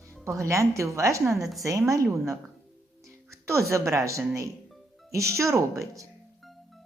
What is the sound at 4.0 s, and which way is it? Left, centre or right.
A woman's voice, right.